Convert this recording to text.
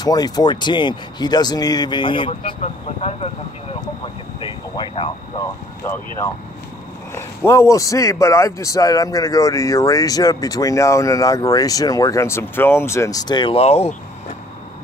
2014. He doesn't even. I know, but that doesn't mean that Obama can stay in the White House. So you know. Well, we'll see, but I've decided I'm going to go to Eurasia between now and inauguration and work on some films and stay low.